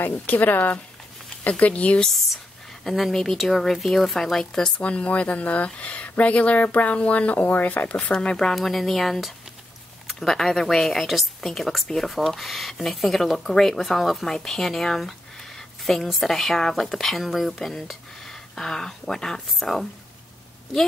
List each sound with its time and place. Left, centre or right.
0.0 s speech: left
2.8 s speech: centre
4.8 s speech: left
7.9 s speech: centre
8.5 s speech: centre